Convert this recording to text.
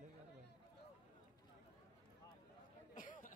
यार भाई।